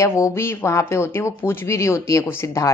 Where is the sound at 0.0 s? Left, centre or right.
Left.